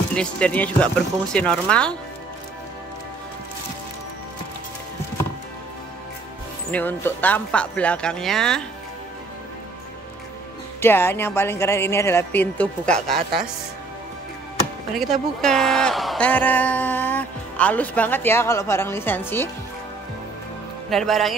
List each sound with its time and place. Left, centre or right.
0.1 s speech: centre
6.7 s speech: centre
10.8 s a woman's voice: centre
15.0 s a woman's voice: centre
20.9 s speech: centre